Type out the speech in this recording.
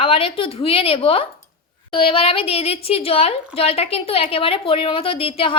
আবার একটু ধুয়ে নেব। তো এবার আমি দিয়ে দিচ্ছি জল। জলটা কিন্তু একেবারে পরিমাণ মতো দিতে হবে।